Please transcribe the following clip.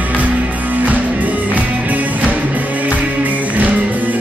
(no speech)